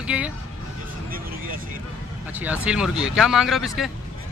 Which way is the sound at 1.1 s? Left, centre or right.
Right.